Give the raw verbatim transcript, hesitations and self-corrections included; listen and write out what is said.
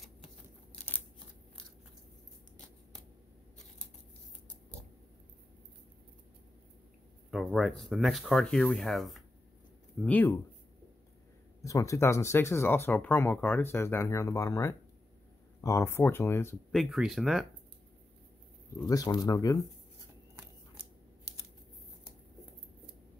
All right, so the next card here we have Mew. This one, two thousand six. This is also a promo card. It says down here on the bottom right. Oh, unfortunately, there's a big crease in that. This one's no good.